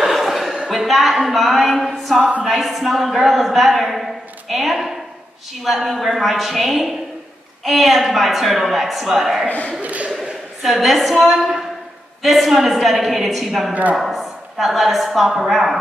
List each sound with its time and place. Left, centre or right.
0.0 s a sound: centre
0.7 s a woman's voice: centre
9.8 s speech: right
10.6 s a woman's voice: centre